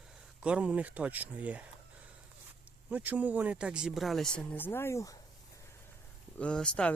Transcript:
Корм у них точно є. Ну, чому вони так зібралися, не знаю. Ставив.